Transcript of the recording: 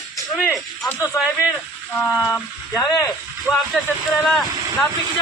तुम्ही आमचं सोयाबीन घ्यावे व आमच्या शेतकऱ्याला नापिकीच्या.